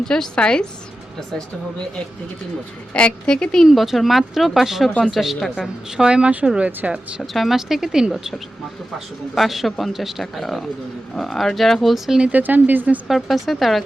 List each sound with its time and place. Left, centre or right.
0.0 s speech: centre
2.9 s speech: left
3.7 s speech: centre
5.6 s a woman's voice: centre
6.7 s speech: right
7.3 s a woman's voice: centre
9.3 s speech: centre
12.3 s speech: right
13.1 s speech: centre